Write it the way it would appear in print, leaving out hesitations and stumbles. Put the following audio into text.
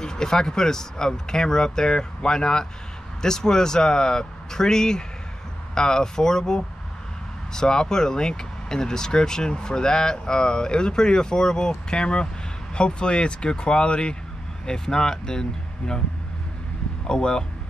If I could put a camera up there, why not? This was pretty affordable, so I'll put a link in the description for that. It was a pretty affordable camera. Hopefully it's good quality. If not, then, you know, oh well.